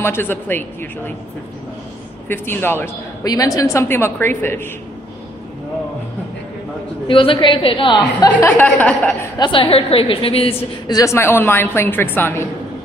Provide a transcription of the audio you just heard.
Much is a plate usually? $15. $15. But you mentioned something about crayfish. No, not today. It wasn't crayfish. Oh, that's why I heard crayfish. Maybe it's just my own mind playing tricks on me.